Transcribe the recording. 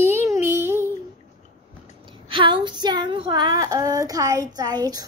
明，好像花儿开在。